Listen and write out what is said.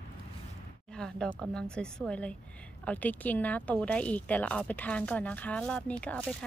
ค่ะ ดอกกำลังสวยๆเลย เอาที่จริงนะโตได้อีกแต่เราเอาไปทานก่อนนะคะ รอบนี้ก็เอาไปทาน